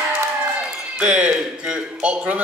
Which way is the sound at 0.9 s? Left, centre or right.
Centre.